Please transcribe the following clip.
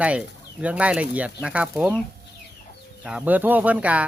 ได้เรื่องรายละเอียดนะครับผม กะเบอร์โทรเพิ่นกะ